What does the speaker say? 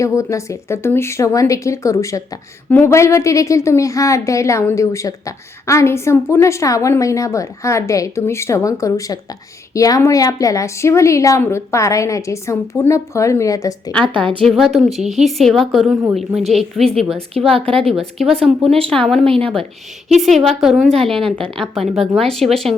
होत नसेल तर तुम्ही श्रवण देखील करू शकता. मोबाईलवरती देखील तुम्ही हा अध्याय लावून देऊ शकता आणि संपूर्ण श्रावण महिनाभर हा अध्याय तुम्ही श्रवण करू शकता. यामुळे आपल्याला शिवलीलामृत पारायणाचे संपूर्ण फळ मिळत असते. आता जेव्हा तुमची ही सेवा करून होईल, म्हणजे 21 दिवस किंवा 11 दिवस किंवा संपूर्ण श्रावण महिनाभर ही सेवा करून झाल्यानंतर आपण भगवान शिवशंकर.